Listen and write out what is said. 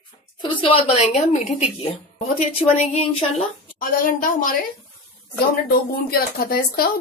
फिर उसके बाद बनाएंगे हम मीठी टिक्की। बहुत ही अच्छी बनेगी इंशाल्लाह। आधा घंटा हमारे जो हमने डो गूंद के रखा था इसका।